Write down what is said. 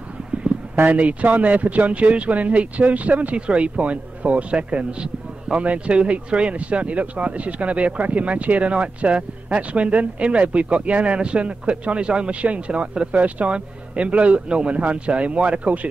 And the time there for John Dews winning Heat 2, 73.4 seconds. On then to Heat 3, and it certainly looks like this is going to be a cracking match here tonight at Swindon. In red, we've got Jan Anderson, equipped on his own machine tonight for the first time. In blue, Norman Hunter. In white, of course, it's